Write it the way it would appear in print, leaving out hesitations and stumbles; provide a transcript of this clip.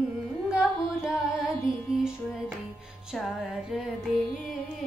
Singapuradeeshwari Sharade.